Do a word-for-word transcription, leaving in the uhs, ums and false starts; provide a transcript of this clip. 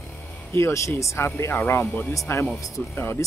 He or she is hardly around, but this time of uh, this.